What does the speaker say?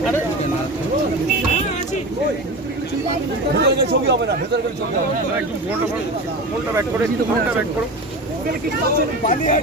ভেতরে গেলে ছবি হবে না, ভেতরে গেলে ছবি হবে না। ফোনটা ব্যাক করে, ফোনটা ব্যাক করো।